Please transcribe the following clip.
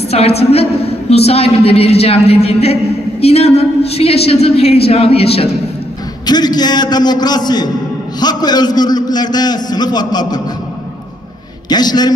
Startını Nusaybin'de vereceğim dediğinde inanın şu yaşadığım heyecanı yaşadım. Türkiye'ye demokrasi, hak ve özgürlüklerde sınıf atlattık. Gençlerimiz.